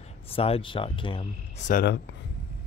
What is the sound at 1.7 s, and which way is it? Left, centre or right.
Speech, left.